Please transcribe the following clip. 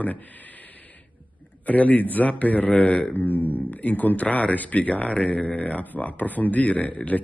Realizza per incontrare, spiegare, approfondire le